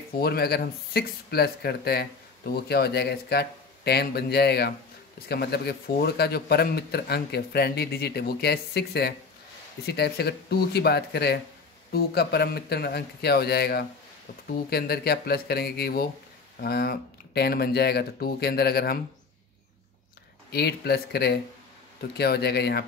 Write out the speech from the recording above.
4 में अगर हम 6 प्लस करते हैं तो वो क्या हो जाएगा, इसका 10 बन जाएगा। तो इसका मतलब कि 4 का जो परम मित्र अंक है, फ्रेंडली डिजिट है, वो क्या है, 6 है। इसी टाइप से अगर 2 की बात करें, 2 का परम मित्र अंक क्या हो जाएगा, तो 2 के अंदर क्या प्लस करेंगे कि वो 10 बन जाएगा। तो 2 के अंदर अगर हम 8 प्लस करें तो क्या हो जाएगा, यहाँ।